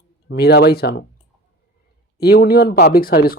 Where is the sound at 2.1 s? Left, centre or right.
Left.